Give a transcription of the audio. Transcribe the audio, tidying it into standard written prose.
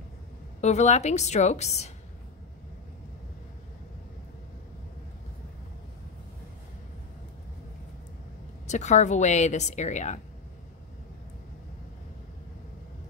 Overlapping strokes to carve away this area.